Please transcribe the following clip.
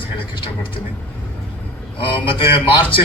ಹೇಳಕ್ಕೆ ಇಷ್ಟಪಡ್ತೀನಿ. ಮತ್ತೆ ಮಾರ್ಚ್.